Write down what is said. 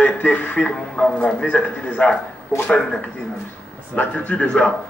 Théophile Munganga, ministre ya culture des arts, okosala nini na culture na biso? Na culture des arts.